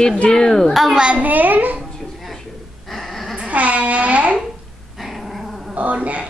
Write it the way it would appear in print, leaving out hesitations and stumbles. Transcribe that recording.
You do. 11, 10, 09.